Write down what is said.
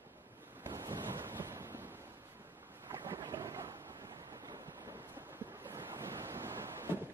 (no speech)